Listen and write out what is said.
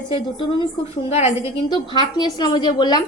দুটো রুমই খুব সুন্দর। এদিকে কিন্তু ভাত নিয়ে এসেছিলাম, ওই যে বললাম।